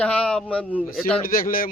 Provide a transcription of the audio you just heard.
হ্যাঁ, এটা সিমেন্ট দেখলে।